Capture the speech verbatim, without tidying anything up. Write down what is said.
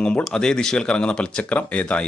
അതേ ദിശയിൽ കറങ്ങുന്ന പൽചക്രം ഏതായിരിക്കും?